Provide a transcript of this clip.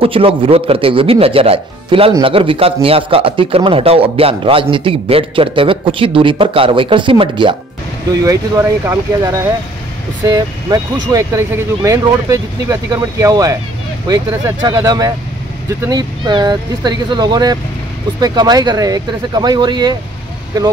कुछ लोग विरोध करते हुए भी नजर आए। फिलहाल नगर विकास न्यास का अतिक्रमण हटाओ अभियान राजनीतिक भेंट चढ़ते हुए कुछ ही दूरी पर कार्रवाई कर सिमट गया। जो यूआईटी द्वारा ये काम किया जा रहा है उससे मैं खुश हूँ एक तरह से कि जो मेन रोड पे जितनी भी अतिक्रमण किया हुआ है वो एक तरह से अच्छा कदम है। जिस तरीके से लोगों ने उस पर कमाई कर रहे हैं, एक तरह से कमाई हो रही है कि लोग।